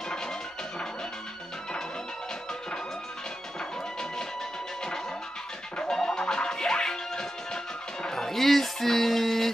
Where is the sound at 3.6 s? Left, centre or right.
Centre.